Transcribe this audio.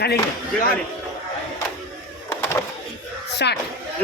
खाली. 60.